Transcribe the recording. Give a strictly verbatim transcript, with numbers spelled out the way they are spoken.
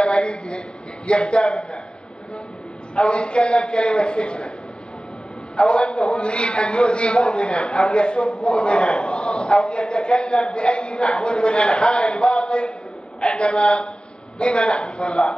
يريد يغتاب الناس أو يتكلم كلمة فتنة، أو أنه يريد أن يؤذي مؤمنا أو يسب مؤمنا أو يتكلم بأي نحو من أنحاء الباطل، عندما بما نحمد الله.